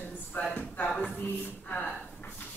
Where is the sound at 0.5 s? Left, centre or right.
Left.